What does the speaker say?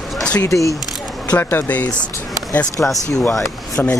3D clutter-based S-Class UI from